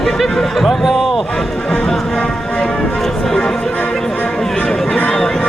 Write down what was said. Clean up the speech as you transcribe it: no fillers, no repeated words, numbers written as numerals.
Brawo!